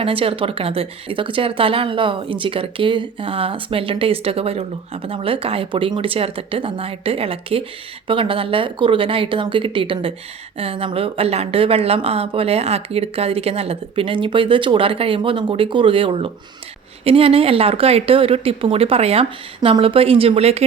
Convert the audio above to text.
ചേർത്ത് കൊടുക്കണത്. ഇതൊക്കെ ചേർത്താലാണല്ലോ ഇഞ്ചിക്കറിക്ക് സ്മെല്ലും ടേസ്റ്റൊക്കെ വരുള്ളൂ. അപ്പോൾ നമ്മൾ കായപ്പൊടിയും കൂടി ചേർത്തിട്ട് നന്നായിട്ട് ഇളക്കി ഇപ്പോൾ കണ്ടോ നല്ല കുറുകനായിട്ട് നമുക്ക് കിട്ടിയിട്ടുണ്ട്. നമ്മൾ അല്ലാണ്ട് വെള്ളം പോലെ ആക്കി എടുക്കാതിരിക്കാൻ നല്ലത്. പിന്നെ ഇനിയിപ്പോൾ ഇത് ചൂടാറി കഴിയുമ്പോൾ ഒന്നും കൂടി കുറുകേ ഉള്ളൂ. ഇനി ഞാൻ എല്ലാവർക്കുമായിട്ട് ഒരു ടിപ്പും കൂടി പറയാം. നമ്മളിപ്പോൾ ഇഞ്ചിയും പുളിയൊക്കെ